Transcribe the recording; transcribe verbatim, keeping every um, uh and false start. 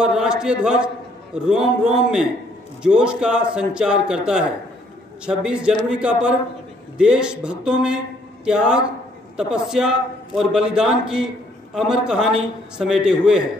राष्ट्रीय ध्वज रोम रोम में जोश का संचार करता है। छब्बीस जनवरी का पर्व देशभक्तों में त्याग, तपस्या और बलिदान की अमर कहानी समेटे हुए है।